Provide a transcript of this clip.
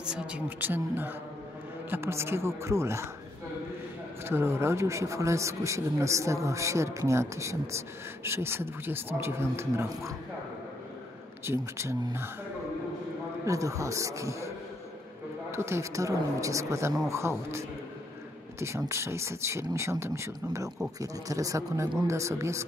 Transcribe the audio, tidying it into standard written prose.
Dziękczynna dla polskiego króla, który urodził się w Olecku 17 sierpnia 1629 roku. Dziękczynna Ledochowski. Tutaj w Toruniu, gdzie składano mu hołd w 1677 roku, kiedy Teresa Kunegunda Sobieska